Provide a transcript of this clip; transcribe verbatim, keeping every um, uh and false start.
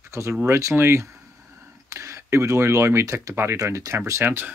Because originally it would only allow me to take the battery down to ten percent.